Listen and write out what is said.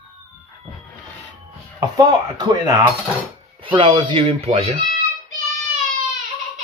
I thought I'd cut it in half for our viewing pleasure.